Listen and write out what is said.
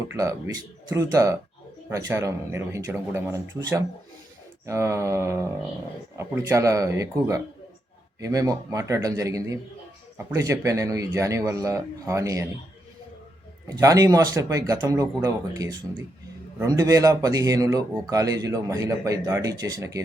చోట్ల విస్తృత ప్రచారం నిర్వహించడం కూడా మనం చూసాం. అప్పుడు చాలా ఎక్కువగా ఏమేమో మాట్లాడడం జరిగింది. అప్పుడే చెప్పాను నేను ఈ జానీ వల్ల హాని అని. జానీ మాస్టర్పై గతంలో కూడా ఒక కేసు ఉంది. 2015లో ఓ కాలేజీలో మహిళపై దాడి చేసిన కేసు.